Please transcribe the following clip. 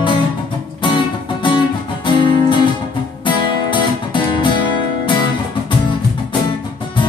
(no speech)